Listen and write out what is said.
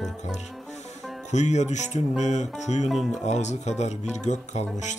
Korkar. Kuyuya düştün mü kuyunun ağzı kadar bir gök kalmıştır.